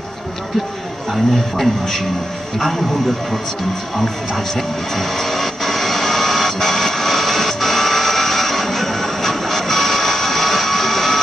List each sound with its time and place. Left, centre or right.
1.1 s a man's voice: centre
4.6 s music: centre